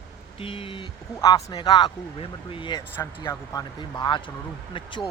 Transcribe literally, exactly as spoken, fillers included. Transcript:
ဒီအခုအာဆင်နယ်ကအခု Real Madrid ရဲ့ Santiago Bernabeu မှာကျွန်တော်တို့နှစ်ကြော့။